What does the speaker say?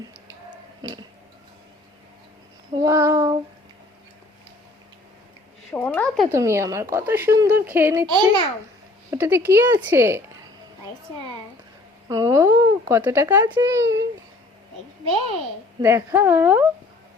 Wow, সোনা তো তুমি আমার, কত সুন্দর খেয়ে নিচ্ছে। এই নাও। ওটাতে কি আছে? পয়সা। ও, কত টাকা আছে? দেখবে? দেখাও।